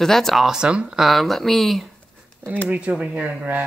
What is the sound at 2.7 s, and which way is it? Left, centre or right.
Speech, right.